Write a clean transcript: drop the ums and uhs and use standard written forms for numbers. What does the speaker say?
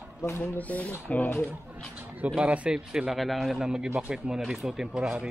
Bangbang na sila. Oo. So para safe sila, kailangan nila mag-evacuate muna dito temporary.